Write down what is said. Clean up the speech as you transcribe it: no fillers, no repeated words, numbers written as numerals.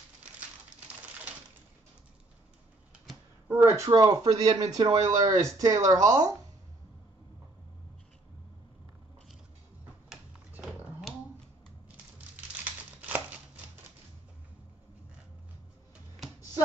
Retro for the Edmonton Oilers, Taylor Hall. Taylor Hall.